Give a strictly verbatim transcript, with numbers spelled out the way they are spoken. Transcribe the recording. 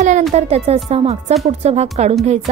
झाल्यानंतर त्याचा असा मागचा पुढचा भाग काढून घ्यायचा.